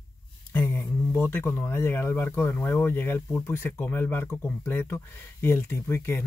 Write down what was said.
En un bote, y cuando van a llegar al barco de nuevo, llega el pulpo y se come el barco completo, y el tipo y que